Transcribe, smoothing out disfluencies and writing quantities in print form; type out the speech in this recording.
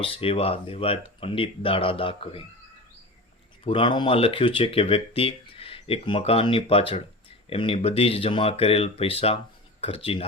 સેવા દેવાયત પંડિત દાડા દાખવે. પુરાણોમાં લખ્યું છે કે વ્યક્તિ એક મકાનની પાછળ એમની બધી જ જમા કરેલ પૈસા ખર્ચી નાખે.